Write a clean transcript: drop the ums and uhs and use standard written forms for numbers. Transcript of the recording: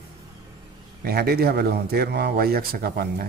මේ හැඩය දිහා බැලුවම තේරෙනවා y අක්ෂ කපන්න.